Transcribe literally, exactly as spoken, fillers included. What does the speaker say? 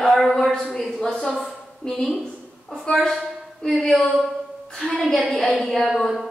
Are words with lots of meanings. Of course, we will kind of get the idea about.